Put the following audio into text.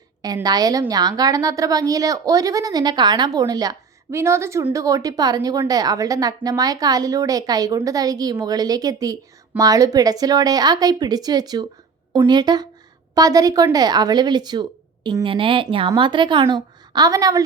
എന്തായാലും ഞാൻ കാണുന്ന അത്ര ഭംഗിയിൽ ഒരുവന് നിന്നെ കാണാൻ പോണില്ല. വിനോദ് ചുണ്ടുകോട്ടി പറഞ്ഞുകൊണ്ട് അവളുടെ നഗ്നമായ കാലിലൂടെ കൈകൊണ്ട് തഴുകി മുകളിലേക്കെത്തി. മാളു പിടച്ചിലോടെ ആ കൈ പിടിച്ചു വെച്ചു. ഉണ്ണിയേട്ടാ, പതറിക്കൊണ്ട് അവളെ വിളിച്ചു. ഇങ്ങനെ ഞാൻ മാത്രമേ കാണൂ. അവൻ അവളുടെ